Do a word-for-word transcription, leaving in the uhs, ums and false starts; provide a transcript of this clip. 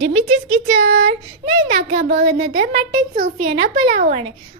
മിച്ചസ് kitchen. ഞാൻ ഉണ്ടാക്കാൻ പോകുന്നത് മട്ടൻ സൂഫിയാന പുലാവ് ആണ്.